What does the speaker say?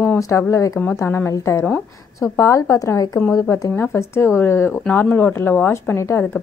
ஸ்டவ்வில் வைக்கும் போது தானாக மெல்ட் ஆயிரும். ஸோ பால் பாத்திரம் வைக்கும் போது பார்த்திங்கன்னா ஃபஸ்ட்டு ஒரு நார்மல் வாட்டரில் வாஷ் பண்ணிவிட்டு அதுக்கப்புறம்.